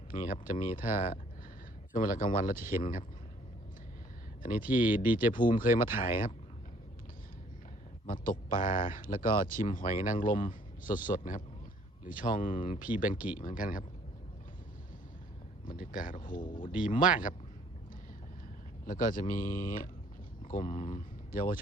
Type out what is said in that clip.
นี่ครับจะมีถ้า ช่วงเวลากลางวันเราจะเห็นครับ อันนี้ที่ดีเจภูมิเคยมาถ่ายครับ มาตกปลาแล้วก็ชิมหอยนางรมสดๆนะครับ หรือช่องพี่แบงกิเหมือนกันครับ บรรยากาศโอ้โหดีมากครับ แล้วก็จะมี กลุ่มเยาวช